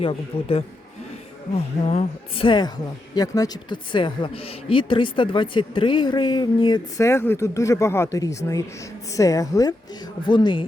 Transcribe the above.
Як буде? Ага, цегла, як начебто цегла. І 323 гривні цегли. Тут дуже багато різної цегли. Вони.